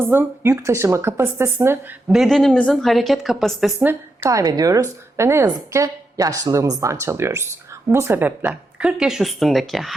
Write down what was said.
Yük taşıma kapasitesini, bedenimizin hareket kapasitesini kaybediyoruz ve ne yazık ki yaşlılığımızdan çalıyoruz. Bu sebeple 40 yaş üstündeki